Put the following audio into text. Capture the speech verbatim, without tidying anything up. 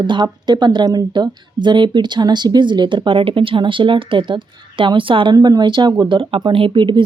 दहा ते पंधरा मिनटं जर हे पीठ छान असे भिजले तर पराठे पण छान असे लाटता येतात. त्यामुळे सारण बनवायच्या अगोदर आपण हे पीठ भिज.